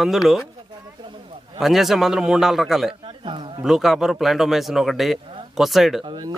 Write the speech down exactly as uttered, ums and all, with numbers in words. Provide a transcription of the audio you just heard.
మందులు పనిచేసే మందులు మూడు నాలుగు రకాలే. బ్లూ కాపర్, ప్లాంటోమైసిన్ ఒకటి, కొసైడ్.